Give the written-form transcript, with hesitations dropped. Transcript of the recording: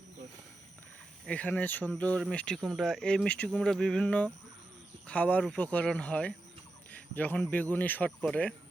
এখানে সুন্দর মিষ্টি কুমড়া, এই মিষ্টি কুমড়া বিভিন্ন খাবার উপকরণ হয় যখন বেগুনি শর্ট পড়ে।